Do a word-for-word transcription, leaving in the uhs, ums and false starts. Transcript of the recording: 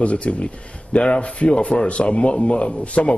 Positively. There are few of us, or more, more, some of